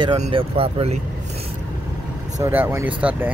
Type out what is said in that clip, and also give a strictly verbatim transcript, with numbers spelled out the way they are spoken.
It on there properly so that when you start the